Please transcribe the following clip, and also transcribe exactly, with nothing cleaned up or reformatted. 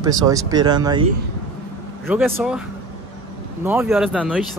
O pessoal esperando aí. O jogo é só nove horas da noite.